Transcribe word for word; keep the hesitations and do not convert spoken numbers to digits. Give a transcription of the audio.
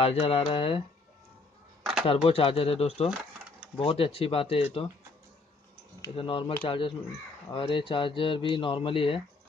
Charger आ रहा है, turbo charger है दोस्तों, बहुत ही अच्छी बात है ये तो। जैसे नॉर्मल चार्जर और ये चार्जर भी नॉर्मली है।